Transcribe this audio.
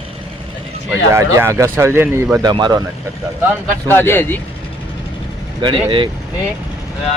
પછી આ જ્યાં ઘસલ છે ને એ બધા મારવાના જ કટકા. ત્રણ કટકા છે હજી. ગણી એક. બે.